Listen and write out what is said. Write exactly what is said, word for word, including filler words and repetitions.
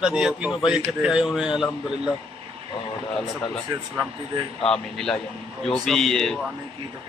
दिया, तीनों भाई इकट्ठे आए हुए हैं अल्हम्दुलिल्लाह। और अल्लाह ताला सबको सेहत सलामती दे। आमीन इलाही आमीन। जो भी ये आने की।